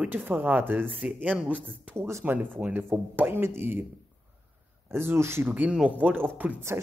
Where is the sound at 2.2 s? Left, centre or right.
Right.